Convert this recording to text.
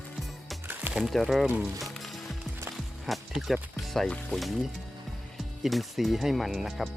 ผมจะเริ่ม หัดที่จะใส่ปุ๋ย อินทรีย์ให้มันนะครับ